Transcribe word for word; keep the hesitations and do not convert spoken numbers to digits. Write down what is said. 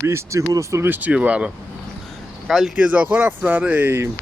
বৃষ্টি হুরস্থুল বৃষ্টি হইব আরো। কালকে যখন আপনার এই।